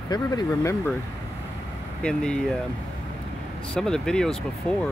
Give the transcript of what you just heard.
Everybody remembered in the some of the videos before.